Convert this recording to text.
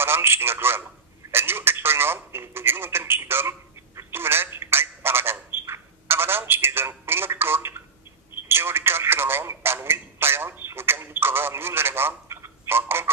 Avalanche in a drum. A new experiment in the United Kingdom to simulate ice avalanche. Avalanche is an unexplored geological phenomenon, and with science we can discover new elements for.